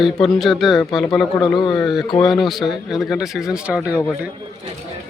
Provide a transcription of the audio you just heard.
ఇప్పటి నుంచి అయితే పలపల కూడలు ఎక్కువగానే వస్తాయి, ఎందుకంటే సీజన్ స్టార్ట్ కాబట్టి.